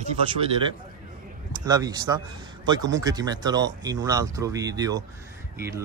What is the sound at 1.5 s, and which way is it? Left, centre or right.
A man's voice, centre.